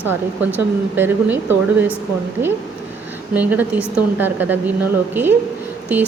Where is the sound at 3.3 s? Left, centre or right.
Centre.